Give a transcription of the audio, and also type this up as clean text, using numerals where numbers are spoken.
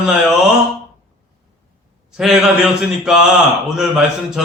나요? 새해가 되었으니까 오늘 말씀처럼.